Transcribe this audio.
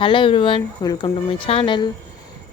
Hello everyone, welcome to my channel.